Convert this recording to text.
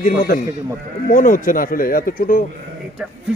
কেজির মতন মনে হচ্ছে না আসলে, এত ছোট। এটা।